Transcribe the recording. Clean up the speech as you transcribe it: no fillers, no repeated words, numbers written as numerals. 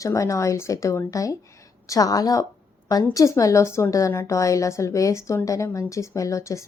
స్వచ్ఛమైన ఆయిల్స్ అయితే ఉంటాయి. చాలా మంచి స్మెల్ వస్తూ ఉంటుంది అన్నట్టు ఆయిల్ అసలు వేస్తుంటేనే మంచి స్మెల్ వచ్చేస్తుంది.